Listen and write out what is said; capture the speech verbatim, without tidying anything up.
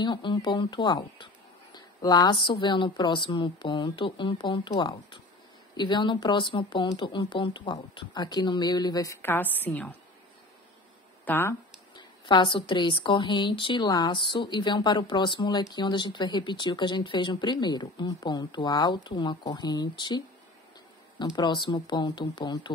Um ponto alto. Laço, venho no próximo ponto, um ponto alto. E venho no próximo ponto, um ponto alto. Aqui no meio ele vai ficar assim, ó. Tá? Faço três correntes, laço e venho para o próximo lequinho, onde a gente vai repetir o que a gente fez no primeiro. Um ponto alto, uma corrente. No próximo ponto, um ponto